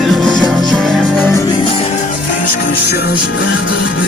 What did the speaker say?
Що живе в тобі, що живе тобі.